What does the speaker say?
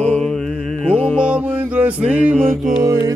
Cum am îndrăznit, Mântuitorule,